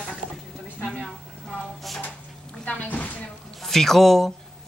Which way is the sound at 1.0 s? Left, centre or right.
Centre.